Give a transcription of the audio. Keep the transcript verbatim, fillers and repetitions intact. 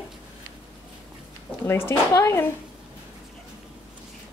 At least he's playing.